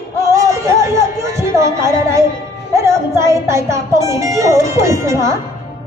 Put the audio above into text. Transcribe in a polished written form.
哦，你好，你好，九亲王，来来来，彼个毋知大驾光临有何贵事哈？